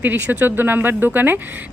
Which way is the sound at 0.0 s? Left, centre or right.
Right.